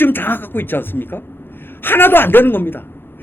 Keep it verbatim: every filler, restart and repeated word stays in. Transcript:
지금 장악하고 있지 않습니까? 하나도 안 되는 겁니다.